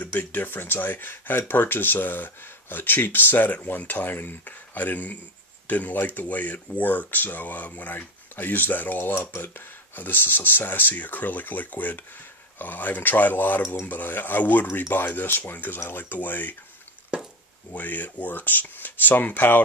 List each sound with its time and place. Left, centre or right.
0.0 s speech: left
17.7 s speech: left